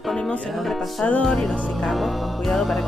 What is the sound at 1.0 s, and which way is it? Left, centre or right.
Music, left.